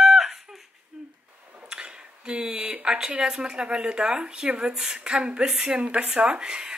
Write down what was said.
Die Acela ist mittlerweile da. Hier wird es kein bisschen besser.